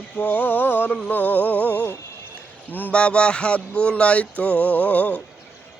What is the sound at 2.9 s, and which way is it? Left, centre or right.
Music, left.